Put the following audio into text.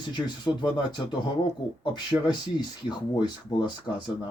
1812 року общероссийских войск було сказано.